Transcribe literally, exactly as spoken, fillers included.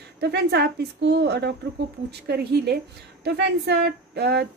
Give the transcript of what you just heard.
तो फ्रेंड्स, आप इसको डॉक्टर को पूछ कर ही ले। तो फ्रेंड्स।